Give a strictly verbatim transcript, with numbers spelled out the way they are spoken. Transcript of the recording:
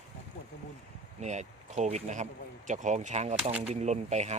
เนี่ยโควิดนะครับเจ้าของช้างก็ต้องดิ้นรนไปหา